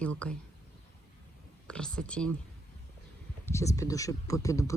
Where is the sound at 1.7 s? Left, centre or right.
Centre.